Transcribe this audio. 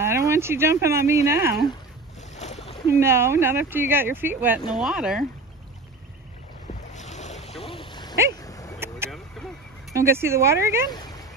I don't want you jumping on me now. No, not after you got your feet wet in the water. Come on. Hey. Come on. You want to go see the water again?